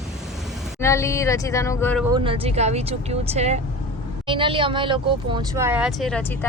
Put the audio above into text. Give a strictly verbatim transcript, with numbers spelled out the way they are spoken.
Finally રચિતાનું ઘર બહુ નજીક આવી ચૂક્યું છે. ફાઇનલી અમે લોકો પહોંચવા આવ્યા છે રચિતા.